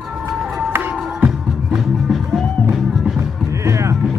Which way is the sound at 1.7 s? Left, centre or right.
Centre.